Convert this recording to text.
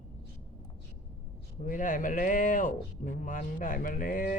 เคยได้มาแล้วแมงมันได้มาแล้